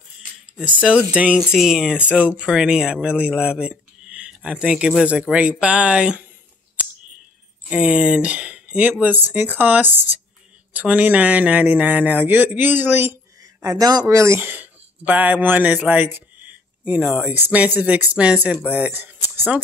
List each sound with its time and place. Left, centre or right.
1.1 s speech: centre
1.5 s speech: centre
7.7 s speech: centre
9.0 s speech: right
13.4 s speech: right
14.4 s speech: right
15.9 s a sound: right
17.3 s speech: right
19.2 s a sound: right